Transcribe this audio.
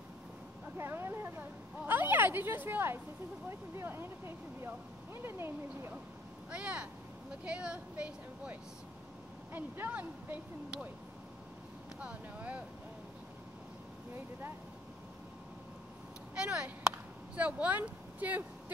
Okay, I'm gonna have a. Oh yeah, I just realized this is a voice reveal and a face reveal and a name reveal. Oh yeah, Michaela, face and voice. And Dylan, face and voice. Oh no, I You already did that? Anyway, so 1, 2,